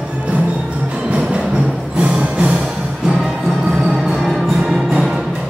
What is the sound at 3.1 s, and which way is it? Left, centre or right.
Music, centre.